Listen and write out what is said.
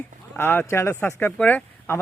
আর চ্যানেলটা সাবস্ক্রাইব করে।